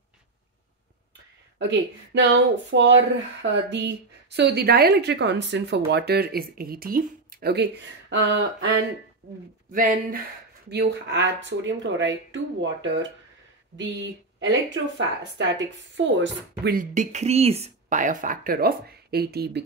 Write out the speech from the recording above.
Okay, now for the dielectric constant for water is 80. Okay, and when you add sodium chloride to water, the electrostatic force will decrease by a factor of 80.